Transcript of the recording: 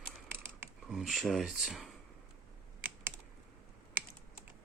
Получається.